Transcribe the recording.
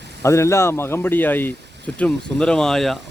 അതിനെല്ലാം അകമ്പടിയായി ചുറ്റും സുന്ദരമായ